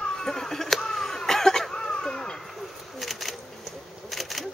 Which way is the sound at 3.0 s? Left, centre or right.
Centre.